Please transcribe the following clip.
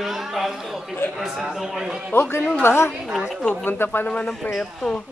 Tao to, 50% daw kayo. Oh, ganun ba? Pupunta pa naman ng Puerto.